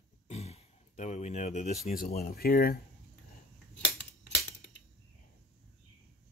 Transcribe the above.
That way we know that this needs to line up here.